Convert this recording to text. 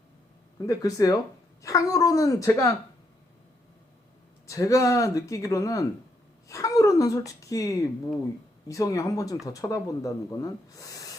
근데 글쎄요, 향으로는 제가 느끼기로는 향으로는 솔직히 뭐 이성이 한 번쯤 더 쳐다본다는 거는.